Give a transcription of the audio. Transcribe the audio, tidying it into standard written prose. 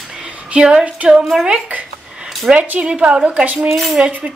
Here turmeric, red chili powder, Kashmiri red